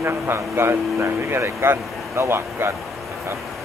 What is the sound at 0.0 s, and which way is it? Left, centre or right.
A man's voice, right.